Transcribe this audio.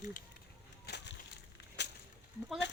Buko.